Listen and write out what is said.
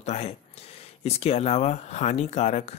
है। इसके अलावा हानिकारक।